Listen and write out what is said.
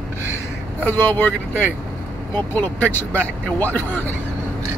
That's why I'm working today. I'm gonna pull a picture back and watch.